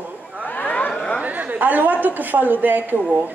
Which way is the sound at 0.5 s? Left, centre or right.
Left.